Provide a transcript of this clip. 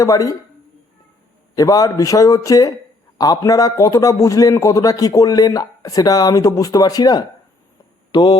বাড়ি। এবার বিষয় হচ্ছে আপনারা কতটা বুঝলেন, কতটা কি করলেন সেটা আমি তো বুঝতে পারছি না। তো।